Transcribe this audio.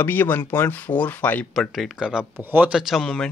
अभी ये 1.45 पर ट्रेड कर रहा, बहुत अच्छा मूवमेंट।